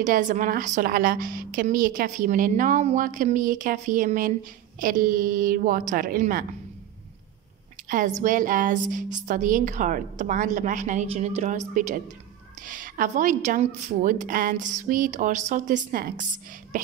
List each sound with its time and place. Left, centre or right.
0.0 s a woman's voice: right
7.9 s a woman's voice: right